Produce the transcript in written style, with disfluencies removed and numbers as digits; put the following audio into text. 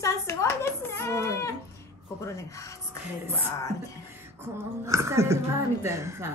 さんすごいですね。心ね、疲れるわみたいな。この女疲れるわみたいなさ。